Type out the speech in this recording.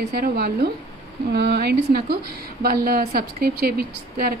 చేశారో వాళ్ళు. అండ్ నాకు వాళ్ళ సబ్స్క్రైబ్ చేపిస్తారు.